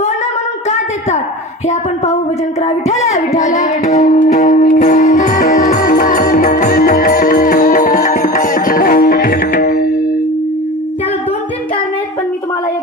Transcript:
सोनं म्हणून का देतात हे आपण पाहू. भजन करा. विठाला विठाला. त्याला दोन तीन कारण आहेत, पण मी तुम्हाला एक.